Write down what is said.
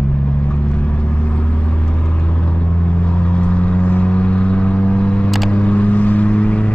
(no speech)